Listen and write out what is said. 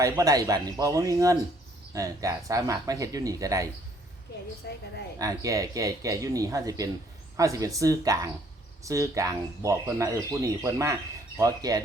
ไปบ่ได้บัดนี้เพราะว่ามีเงิน ก็สามารถมาเฮ็ดอยู่นี่ก็ได้ แก่อยู่ไสก็ได้ แก้อยู่นี่เฮาสิเป็นสื่อกลางบอกเพิ่นว่าเออผู้นี้เพิ่นมาขอแก้